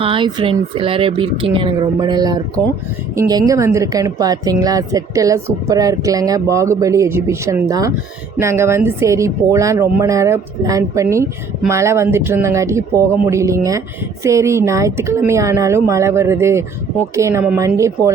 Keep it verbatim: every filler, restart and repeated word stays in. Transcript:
Hi friends, எல்லோரும் எப்படி இருக்கீங்க? எனக்கு ரொம்ப நல்லாயிருக்கும். இங்கே எங்கே வந்திருக்கேன்னு பார்த்தீங்களா? செட்டெல்லாம் சூப்பராக இருக்குல்லங்க. பாகுபலி எக்ஸிபிஷன் தான். நாங்கள் வந்து சரி போகலான்னு ரொம்ப நேரம் பிளான் பண்ணி மழை வந்துட்டு இருந்தங்காட்டிக்கு போக முடியலிங்க. சரி, ஞாயிற்றுக்கிழமை ஆனாலும் மழை வருது, ஓகே நம்ம மண்டே போகலாம்.